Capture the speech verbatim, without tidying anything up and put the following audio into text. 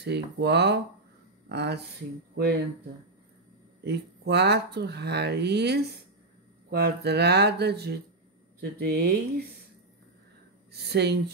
Ser igual a cinquenta e quatro raiz quadrada de três.